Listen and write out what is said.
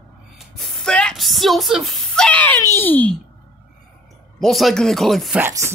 Fat Silson Fatty! Most likely they call him Fats.